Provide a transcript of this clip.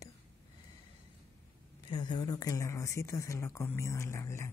Pero seguro que el arrocito se lo ha comido la blanca.